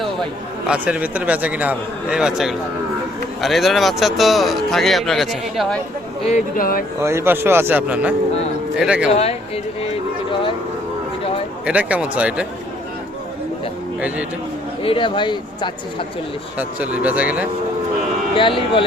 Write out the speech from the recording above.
ভাই। পাঁচের ভিতরে বেচা কিনা হবে এই বাচ্চাগুলো। আর এই ধরনের বাচ্চা তো থাকেই আপনার কাছে। এটা হয়, এই দুটো হয়। ও, এই পাশেও আছে আপনার না? হ্যাঁ। এটা কেমন? হয়, এটা হয়, এটা হয়। এটা কেমন চাই এটা? এই যে এটা। এইটা ভাই চাচ্ছি 47। 47, বেচা কিনা? 42 বলে।